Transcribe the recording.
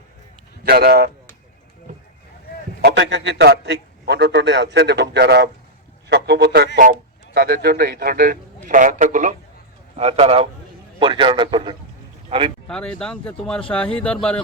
যারা অপেক্ষাকৃত আর্থিক অনটনে আছেন এবং যারা সক্ষমতা কম, তাদের জন্য এই ধরনের সহায়তাগুলো তারা পরিচালনা করবেন। আমি তার এই দানকে তোমার শাহী দরবারে।